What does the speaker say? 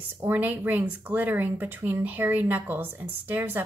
Ornate rings glittering between hairy knuckles, and stares up.